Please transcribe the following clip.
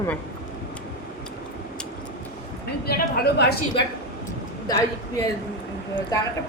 আমি পেয়ারা ভালোবাসি, বাট দানাটা।